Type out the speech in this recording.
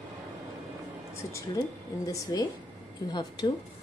So children, in this way you have to